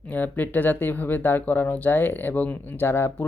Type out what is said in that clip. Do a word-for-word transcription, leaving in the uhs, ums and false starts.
প্লেটটা যাতে এভাবে দাঁড় করানো যায় এবং যারা পুরো।